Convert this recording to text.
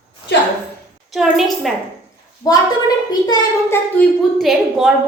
চলো চলো next math. বর্তমানে পিতা এবং তার দুই পুত্রের গড়।